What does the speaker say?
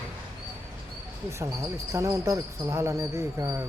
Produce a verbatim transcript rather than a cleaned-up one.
ఈ సలహాలు ఇస్తూనే ఉంటారు. సలహాలు అనేది ఇక.